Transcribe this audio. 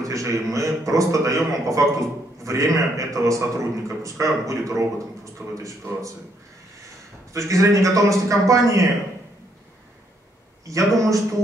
Платежей, мы просто даем вам по факту время этого сотрудника, пускай он будет роботом просто в этой ситуации. С точки зрения готовности компании, я думаю, что